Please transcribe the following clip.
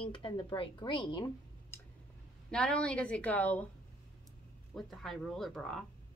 Pink and the bright green. Not only does it go with the Highroller bra,